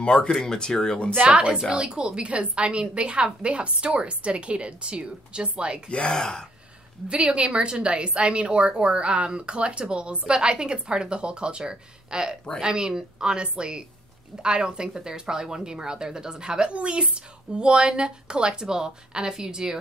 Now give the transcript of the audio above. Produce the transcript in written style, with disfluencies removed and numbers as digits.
Marketing material and stuff like that. That is really cool because, I mean, they have stores dedicated to just like video game merchandise. I mean, or collectibles. But I think it's part of the whole culture. I mean, honestly, I don't think that there's probably one gamer out there that doesn't have at least one collectible. And if you do,